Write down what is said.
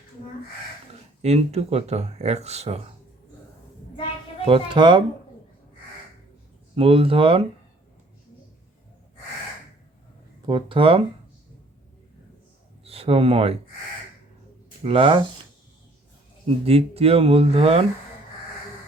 Into কত? 100। প্রথম মূলধন প্রথম সময় প্লাস দ্বিতীয় মূলধন।